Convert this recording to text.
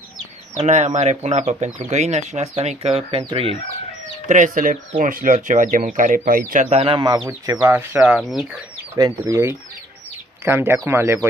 În aia mare pun apă pentru găină și în asta mică pentru ei. Trebuie să le pun și lor ceva de mâncare pe aici, dar n-am avut ceva așa mic pentru ei. Cam de acum le voi.